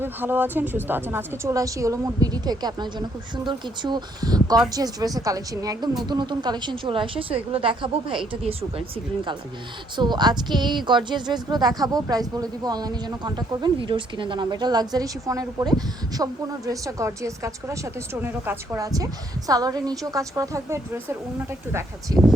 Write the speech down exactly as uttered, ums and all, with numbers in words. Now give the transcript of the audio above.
ভালো আছেন, সুস্থ আছেন। আজকে চলে আসি ইয়েলোমুড বিডি থেকে আপনার জন্য খুব সুন্দর কিছু গর্জিয়াস ড্রেসের কালেকশন নিয়ে। একদম নতুন নতুন কালেকশন চলে আসে, সো এগুলো দেখাবো। ভাই, এটা দিয়ে শুরু করেন, sea green colour. So আজকে এই গর্জিয়াস ড্রেসগুলো দেখাবো, প্রাইস বলে দিব। অনলাইনের জন্য কন্ট্যাক্ট করবেন ভিডিওর স্ক্রিনে দেওয়া নাম্বার। এটা লাক্সারি শিফনের উপরে সম্পূর্ণ ড্রেসটা গর্জিয়াস কাজ করার সাথে স্টোনেরও কাজ করা আছে, সালোয়ারের নিচেও কাজ করা থাকবে। ড্রেসের ওড়নাটা একটু দেখাচ্ছি।